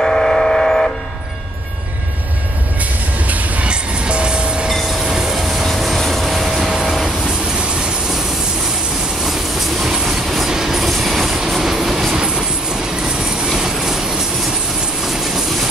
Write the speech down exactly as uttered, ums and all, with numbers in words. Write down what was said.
(no speech)